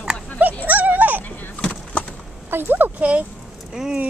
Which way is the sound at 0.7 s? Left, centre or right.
Right.